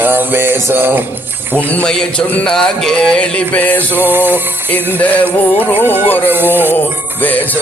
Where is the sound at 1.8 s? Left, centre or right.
Centre.